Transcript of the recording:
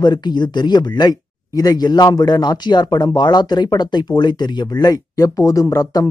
அவருக்கு இது தெரியவில்லை. இதை எல்லாம் விட நாச்சியார் படம் பாலா திரைப்படத்தைப் போலே தெரியவில்லை. எப்போதும் ரத்தம்.